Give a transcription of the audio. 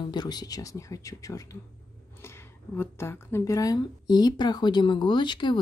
Уберу сейчас, не хочу черным. Вот так набираем. И проходим иголочкой.